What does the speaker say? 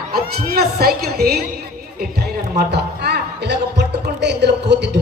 ఆ చిన్న సైకిల్ది ఈ టైర్ అన్నమాట. ఇలాగ పట్టుకుంటే ఇందులో కోతి.